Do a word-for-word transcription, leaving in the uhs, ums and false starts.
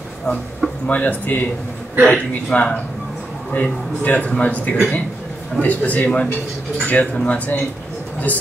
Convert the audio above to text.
मैले अस्ति IT मिटमा त्यही डेराथनमा जितेको थिएँ। अनि त्यसपछि म डेराथनमा चाहिँ जस।